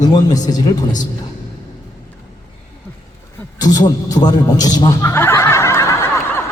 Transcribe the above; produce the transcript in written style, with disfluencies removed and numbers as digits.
응원 메시지를 보냈습니다. 두 손, 두 발을 멈추지 마.